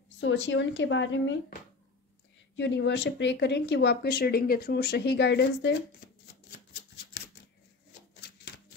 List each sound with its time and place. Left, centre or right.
0.2 s speech: left